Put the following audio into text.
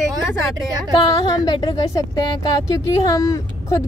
देखना चाहते हैं कहाँ हम बेटर कर सकते हैं, कहाँ, क्योंकि हम खुद।